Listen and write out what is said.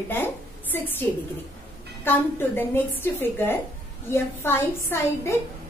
160 degree. Come to the next figure. A five-sided